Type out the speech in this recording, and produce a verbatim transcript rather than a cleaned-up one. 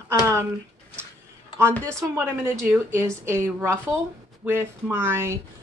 Um, on this one, what I'm gonna do is a ruffle with my